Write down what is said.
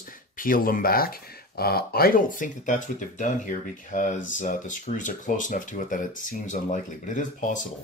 Peel them back. I don't think that that's what they've done here because the screws are close enough to it that it seems unlikely, but it is possible.